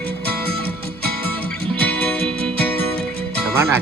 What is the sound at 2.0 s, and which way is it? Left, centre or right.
Music, centre.